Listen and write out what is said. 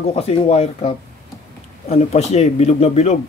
Bago kasi yung wire cap, ano pa siya eh, bilog na bilog.